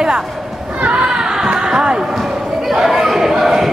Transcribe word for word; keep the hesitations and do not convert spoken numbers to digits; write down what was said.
Ahí va. Ay.